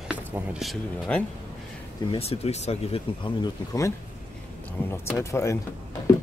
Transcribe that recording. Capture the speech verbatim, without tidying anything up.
Jetzt machen wir die Schilder wieder rein. Die Messedurchsage wird in ein paar Minuten kommen. Da haben wir noch Zeit für ein.